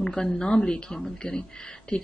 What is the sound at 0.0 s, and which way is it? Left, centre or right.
Speech, centre.